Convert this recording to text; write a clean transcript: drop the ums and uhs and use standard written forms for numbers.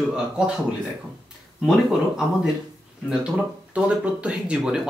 কথা বলি। দেখো, মনে করো আমাদের তোমাদের প্রত্যহিক জীবনে।